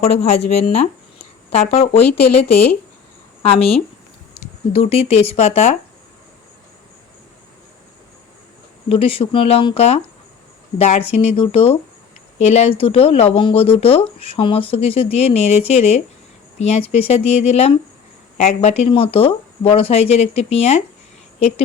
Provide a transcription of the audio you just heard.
করে ভাজবেন না। তারপর ওই তেলেতেই আমি দুটি তেজপাতা, দুটি শুকনো লঙ্কা, দারচিনি দুটো, এলাচ দুটো, লবঙ্গ দুটো, সমস্ত কিছু দিয়ে নেড়ে চেড়ে পেঁয়াজ পেশা দিয়ে দিলাম এক বাটির মতো, বড় সাইজের একটি পেঁয়াজ, একটি।